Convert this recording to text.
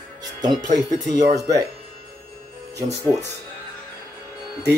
Don't play 15 yards back. Jim Sports.